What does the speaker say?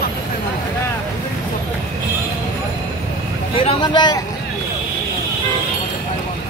রমজান ভাই।